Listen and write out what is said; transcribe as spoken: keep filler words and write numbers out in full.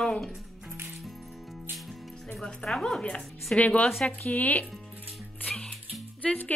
Esse negócio travou, viado. Esse negócio aqui... Gente,